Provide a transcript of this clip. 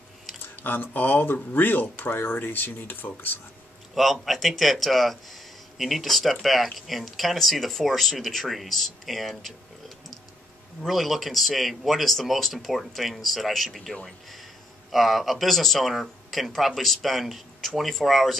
On all the real priorities you need to focus on. Well, I think that you need to step back and kind of see the forest through the trees and really look and say, what is the most important things that I should be doing? A business owner can probably spend 24 hours.